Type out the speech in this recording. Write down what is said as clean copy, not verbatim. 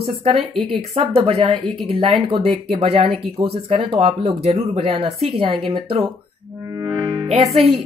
कोशिश करें, एक एक शब्द बजाएं, एक एक लाइन को देख के बजाने की कोशिश करें, तो आप लोग जरूर बजाना सीख जाएंगे मित्रों। ऐसे ही।